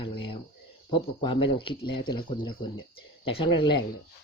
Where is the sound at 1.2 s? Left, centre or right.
Centre.